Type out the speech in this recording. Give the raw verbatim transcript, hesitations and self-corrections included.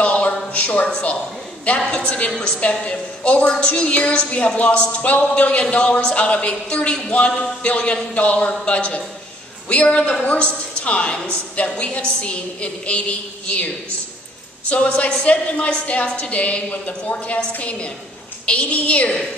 dollar shortfall. That puts it in perspective. Over two years, we have lost twelve billion dollars out of a thirty-one billion dollar budget. We are in the worst times that we have seen in eighty years. So as I said to my staff today when the forecast came in, eighty years.